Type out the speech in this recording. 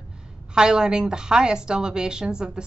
highlighting the highest elevations of the